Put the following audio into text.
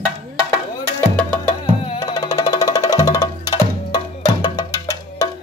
(no speech)